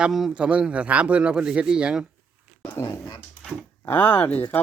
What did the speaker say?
ำสมมึงถามเพิ่นว่าเพิ่นสิเฮ็ดอีหยัง นี่ครับ